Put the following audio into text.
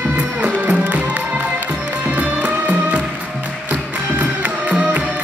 (no speech)